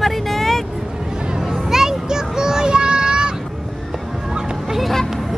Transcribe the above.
Marinig! Thank you, Kuya!